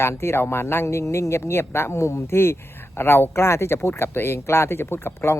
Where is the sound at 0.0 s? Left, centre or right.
Left.